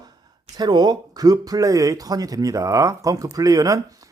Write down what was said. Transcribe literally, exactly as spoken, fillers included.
새로 그 플레이어의 턴이 됩니다. 그럼 그 플레이어는